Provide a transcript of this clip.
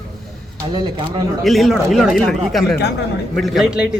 ಅಲ್ಲಲ್ಲಿ ಕ್ಯಾಮ್ರಾ. ಇಲ್ಲಿ ಇಲ್ಲಿ ನೋಡು, ಇಲ್ಲಿ ನೋಡು, ಇಲ್ಲಿ ನೋಡಿ, ಈ camera, middle. Light light.